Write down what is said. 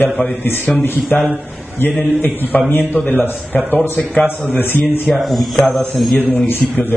De alfabetización digital y en el equipamiento de las 14 casas de ciencia ubicadas en 10 municipios de